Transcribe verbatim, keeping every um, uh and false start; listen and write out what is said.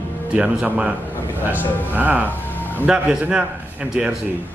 Dianu sama ah, enggak, biasanya N J R C.